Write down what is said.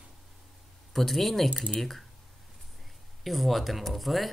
Подвійний клік і вводимо в.